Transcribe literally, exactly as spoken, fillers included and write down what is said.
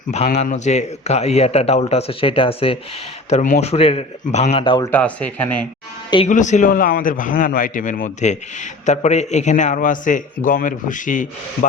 ভাঙানো যে ইয়াটা ডাউলটা আছে সেটা আছে, তারপর মসুরের ভাঙা ডাউলটা আছে এখানে। এইগুলো ছিল হলো আমাদের ভাঙানো আইটেমের মধ্যে। তারপরে এখানে আরও আছে গমের ভুসি বা।